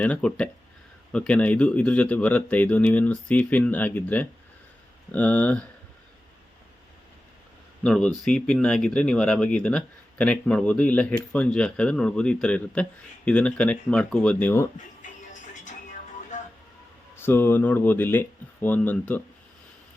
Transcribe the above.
ಕೊಟ್ಟೆ, ಓಕೆನಾ? ಇದು ಇದ್ರ ಜೊತೆ ಬರುತ್ತೆ. ಇದು ನೀವೇನು ಸಿ ಪಿನ್ ಆಗಿದ್ದರೆ ನೋಡ್ಬೋದು. ಸಿ ಪಿನ್ ಆಗಿದ್ದರೆ ನೀವು ಆರಾಮಾಗಿ ಇದನ್ನು ಕನೆಕ್ಟ್ ಮಾಡ್ಬೋದು. ಇಲ್ಲ ಹೆಡ್ಫೋನ್ ಜಾಕ್ ಆದರೆ ನೋಡ್ಬೋದು, ಈ ಥರ ಇರುತ್ತೆ. ಇದನ್ನು ಕನೆಕ್ಟ್ ಮಾಡ್ಕೋಬೋದು ನೀವು. ಸೊ ನೋಡ್ಬೋದು, ಇಲ್ಲಿ ಫೋನ್ ಬಂತು.